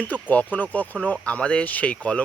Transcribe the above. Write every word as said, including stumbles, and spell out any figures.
কিন্তু কখনো কখনো আমাদের সেই কলম।